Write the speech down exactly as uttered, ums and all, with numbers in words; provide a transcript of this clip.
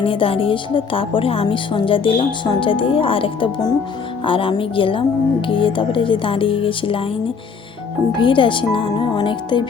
দাঁড়িয়েছিল। তারপরে আমি সন্ধ্যা দিলাম, সন্ধ্যা দিয়ে আর একটা বোনু আর আমি গেলাম, গিয়ে তারপরে যে দাঁড়িয়ে গেছি লাইনে। ভিড় আছে না নয়, অনেকটাই।